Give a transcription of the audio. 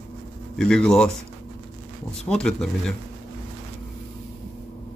Или глаз. Он смотрит на меня.